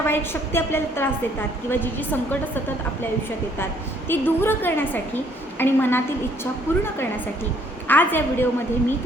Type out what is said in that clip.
वाईट शक्ती आपल्याला त्रास देतात किंवा जी जी संकटं सतत आपल्या आयुष्यात येतात ती दूर करण्यासाठी आणि मनातील इच्छा पूर्ण करण्यासाठी आज या व्हिडिओमध्ये मी.